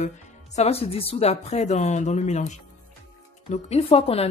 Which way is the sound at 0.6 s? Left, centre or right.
Left.